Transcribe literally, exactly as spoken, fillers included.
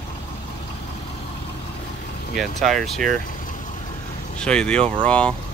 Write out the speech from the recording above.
Again, tires here. Show you the overall.